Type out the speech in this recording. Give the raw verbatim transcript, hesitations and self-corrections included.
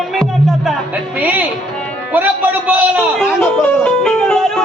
உண்மைதான் தாத்தா. லட்சுமி, புறப்படு, போகலாம். வாங்க போகலாம். நீங்கள்.